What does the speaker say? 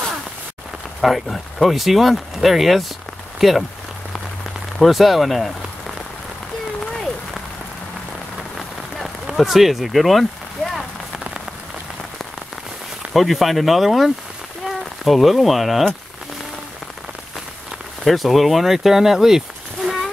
All right. Oh, you see one? There he is. Get him. Where's that one at? Get away. Let's see. Is it a good one? Yeah. Oh, did you find another one? Yeah. Oh, little one, huh? Yeah. There's a little one right there on that leaf. Can I